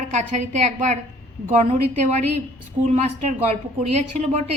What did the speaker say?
কাছারিতে একবার গণরী Tewari school master গল্প করিয়াছিল বটে।